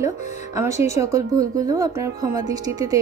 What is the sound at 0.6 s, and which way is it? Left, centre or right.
A woman's voice, centre.